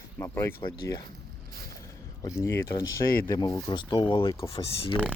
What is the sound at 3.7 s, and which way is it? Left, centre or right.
Speech, left.